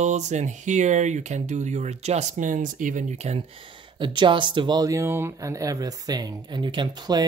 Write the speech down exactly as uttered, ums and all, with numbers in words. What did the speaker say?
In here you can do your adjustments, even you can adjust the volume and everything, and you can play.